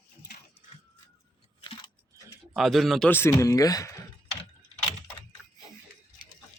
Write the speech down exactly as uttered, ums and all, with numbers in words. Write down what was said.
ಅದನ್ನು ತೋರಿಸ್ತೀನಿ ನಿಮಗೆ.